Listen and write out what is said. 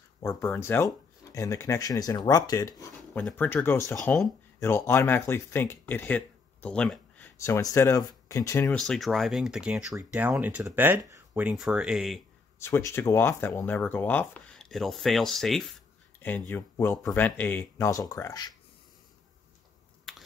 or burns out and the connection is interrupted, when the printer goes to home, it'll automatically think it hit the limit. So instead of continuously driving the gantry down into the bed, waiting for a switch to go off that will never go off, it'll fail safe and you will prevent a nozzle crash.